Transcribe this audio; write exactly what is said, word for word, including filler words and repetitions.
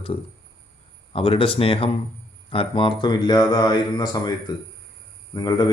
അവരുടെ സ്നേഹം ആത്മാർത്ഥമില്ലാതായിരുന്ന സമയത്ത് നിങ്ങളുടെ.